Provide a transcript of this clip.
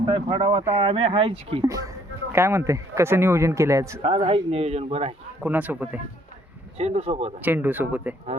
फडाव आता आम्ही आहेच की. काय म्हणते, कसं नियोजन केलं आज? आज आहे नियोजन बरं आहे. कुणासोबत आहे? चेंडू सोबत. चेंडू सोबत आहे.